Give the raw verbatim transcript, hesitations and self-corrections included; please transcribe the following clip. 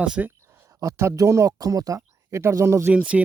আছে, অর্থাৎ যৌন অক্ষমতা, এটার জন্য জিনসিন।